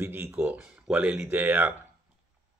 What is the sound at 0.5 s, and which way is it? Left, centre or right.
Speech, centre.